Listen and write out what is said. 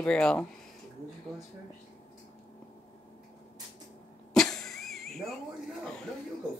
Gabriel. The loser goes first. No, no, you go.